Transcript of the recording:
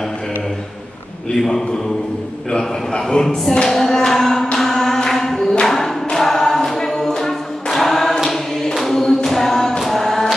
Ke 58 tahun. Selamat ulang tahun kami ucapkan.